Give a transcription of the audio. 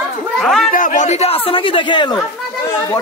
বডিটা আছে নাকি দেখে এলো।